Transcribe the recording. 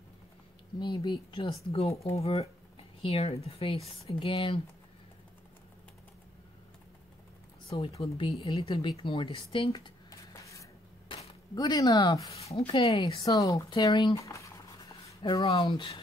Maybe just go over here the face again, so it would be a little bit more distinct. Good enough. Okay, so tearing around.